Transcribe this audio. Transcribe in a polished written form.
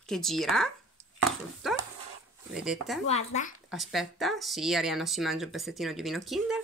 Che gira sotto, vedete? Guarda. Aspetta, sì, Arianna si mangia un pezzettino di ovino Kinder.